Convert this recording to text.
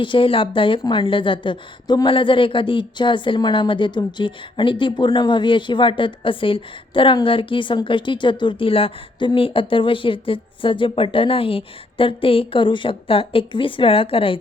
अतिशय लाभदायक मानलं जातं. तुम्हाला जर एखादी इच्छा असेल मनामध्ये तुमची आणि ती पूर्ण व्हावी अशी वाटत असेल तर अंगारकी संकष्टी चतुर्थीला तुम्ही अथर्वशीर्षचं जे पठण आहे तर ते करू शकता. 21 वेळा करायचं.